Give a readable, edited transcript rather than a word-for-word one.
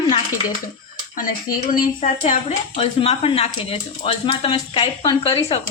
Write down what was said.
નાખી દઈશું અને જીરુની સાથે આપણે અજમા પણ નાખી દઈશું. અજમા તમે સ્કાઈપ પણ કરી શકો.